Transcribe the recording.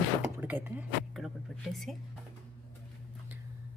ఇప్పటికైతే ఇక్కడ ఒకటి పెట్టేసి.